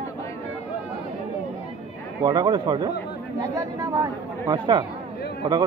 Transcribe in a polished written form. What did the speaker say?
কটা করে শর্টে? পাঁচটা? কটা করে?